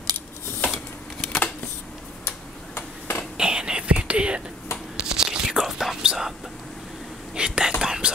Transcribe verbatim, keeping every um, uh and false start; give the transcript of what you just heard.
And if you did, can you go thumbs up? Hit that thumbs up.